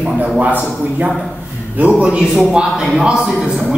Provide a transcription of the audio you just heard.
方的 y 是不一样的。如果你说 y 等于21的时候，我。